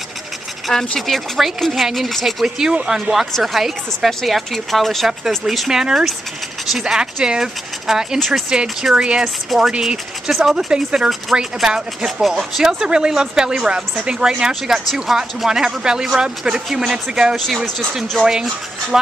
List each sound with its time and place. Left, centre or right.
0.9 s speech: centre
1.7 s speech: centre
2.0 s speech: centre
2.4 s speech: centre
5.7 s speech: centre
9.2 s speech: centre
11.3 s speech: centre
12.2 s speech: centre
14.5 s speech: centre
15.0 s speech: centre